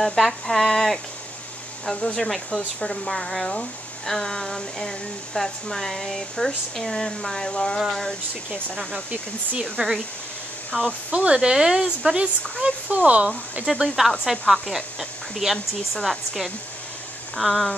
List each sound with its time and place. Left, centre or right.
0.0 s speech: centre
2.1 s speech: centre
9.6 s speech: centre
11.1 s speech: right
12.9 s speech: right
13.9 s speech: centre